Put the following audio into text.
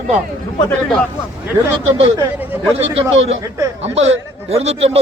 750, 750 രൂപ, 50, 750.